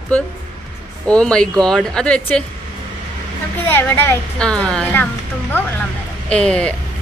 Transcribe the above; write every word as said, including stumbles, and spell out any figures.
Oh my God, അത് വെച്ചേ. നമുക്കിത് എവിടെ വെക്കും? ആ. ഇതിൽ അമർത്തുമ്പോ വെള്ളം വരും. ഏ.